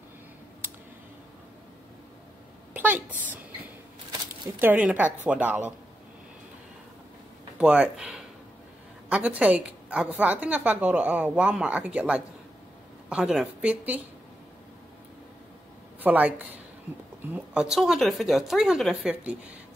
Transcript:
Plates. It's 30 in a pack for $1. But I could take, I think if I go to Walmart, I could get like 150 for like a 250 or 350.